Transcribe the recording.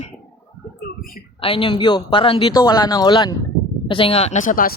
Ayun yung view. Parang dito wala nang ulan. Kasi nga nasa taas.